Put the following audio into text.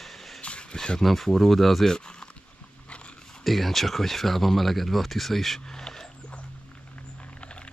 És hát nem forró, de azért igen, csak hogy fel van melegedve a Tisza is.